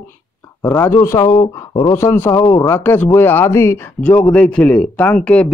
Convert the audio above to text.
ରାଜୁ ସାହୁ, ରୋଶନ ସାହୁ, ରାକେଶ ଭୁଏ ଆଦି ଯୋଗ ଦେଇଥିଲେ। ତାଙ୍କେ।